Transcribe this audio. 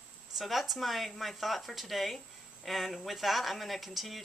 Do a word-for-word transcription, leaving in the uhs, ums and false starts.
So that's my, my thought for today. And with that, I'm gonna continue.